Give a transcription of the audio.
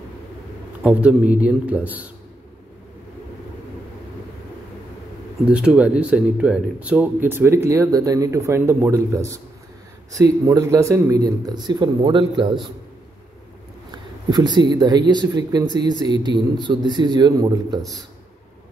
Of the median class. These two values I need to add it. So it's very clear that I need to find the modal class. See, modal class and median class. See, for modal class, if you'll see, the highest frequency is 18. So this is your modal class.